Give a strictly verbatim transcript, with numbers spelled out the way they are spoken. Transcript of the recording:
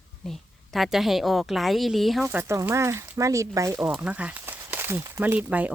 นี่ถ้าจะให้ออกหลายอีหลีเฮาก็ต้องมามาลิดใบออกนะคะ นี่มาลิดใบ